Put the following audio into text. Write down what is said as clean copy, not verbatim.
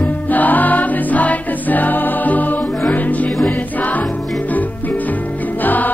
Love is like a stove, burns you when it's hot. Love.